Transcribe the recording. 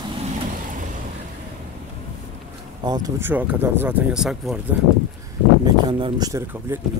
6.30'a kadar zaten yasak vardı. Mekanlar müşteri kabul etmiyor.